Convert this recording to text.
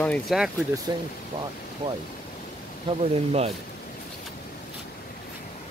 On exactly the same spot twice, covered in mud.